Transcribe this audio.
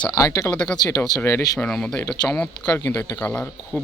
আচ্ছা, আরেকটা কালার দেখাচ্ছি, এটা হচ্ছে রেডিশ মেরুনের মধ্যে। এটা চমৎকার কিন্তু একটা কালার, খুব।